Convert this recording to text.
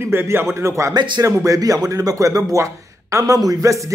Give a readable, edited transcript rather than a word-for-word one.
Baabi a mode no kɔ a, mɛkyerɛ mo baabi a mode no bɛkɔ, ɛbɛboa ama mo investigation.